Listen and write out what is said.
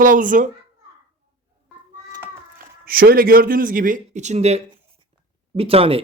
Kılavuzu. Şöyle gördüğünüz gibi içinde bir tane.